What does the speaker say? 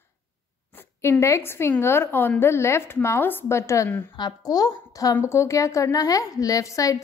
Index finger on the left mouse button. आपको thumb को क्या करना है, लेफ्ट साइड।